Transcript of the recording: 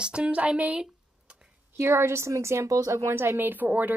Customs I made. Here are just some examples of ones I made for order.